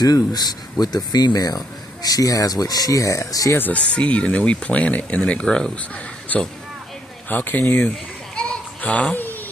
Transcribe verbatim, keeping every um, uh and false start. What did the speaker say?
With the female, she has what she has. She has a seed, and then we plant it, and then it grows. So how can you, huh?